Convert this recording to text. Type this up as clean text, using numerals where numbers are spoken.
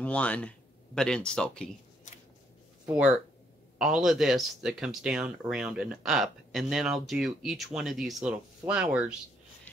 One, but in Sulky, for all of this that comes down, around, and up. And then I'll do each one of these little flowers.